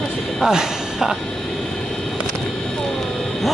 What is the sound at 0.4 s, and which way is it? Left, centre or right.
Speech, centre.